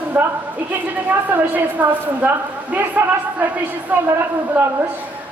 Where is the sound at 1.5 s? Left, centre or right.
Right.